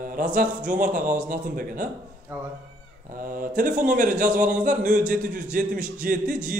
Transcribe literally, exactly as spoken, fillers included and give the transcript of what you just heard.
Разаков Жомарт агабыздын атында экен, а? Ооба. Телефон номерин жазып алыңыздар: нөл жети жүз жетимиш жети.